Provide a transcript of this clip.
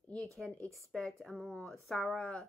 You can expect a more thorough